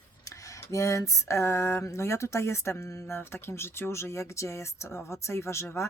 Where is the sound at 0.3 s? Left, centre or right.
Left.